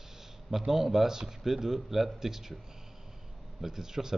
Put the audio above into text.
Maintenant, on va s'occuper de la texture. La texture, ça